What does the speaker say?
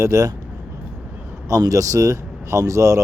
De amcası Hamza.